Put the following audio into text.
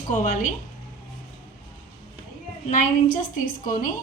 తీసుకోవాలి. 9 ఇంచెస్ తీసుకొని.